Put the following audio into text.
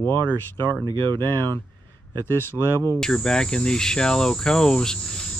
Water's starting to go down at this level. You're back in these shallow coves.